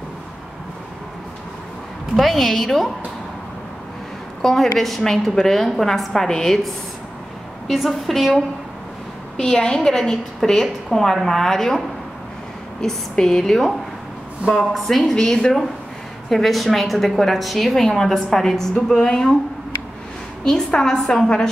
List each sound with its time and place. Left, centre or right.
2.1 s a woman's voice: centre
4.4 s a woman's voice: centre
9.4 s a woman's voice: centre
12.8 s a woman's voice: centre
20.4 s a woman's voice: centre